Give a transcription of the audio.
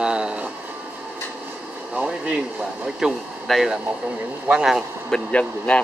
Nói riêng và nói chung, đây là một trong những quán ăn bình dân Việt Nam.